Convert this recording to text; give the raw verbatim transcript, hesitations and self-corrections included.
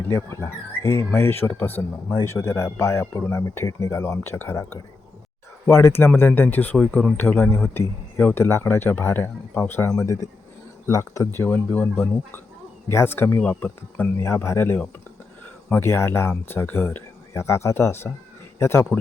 लेफ्टला. हे महेश्वर प्रसन्न. महेश्वर पाया पडून आम्ही थेट निघालो आमच्या घराकडे. वाडीतल्या मध्ये त्यांची सोय करून ठेवलानी होती. हे होते लाकडाच्या भाऱ्या. पावसाळ्यामध्ये ते लागतात जेवण बिवण बनवूक. गॅस कमी वापरतात, पण ह्या भाऱ्या लय वापरतात. मग हे आला आमचा घर. या काकाचा असा याचा पुढ.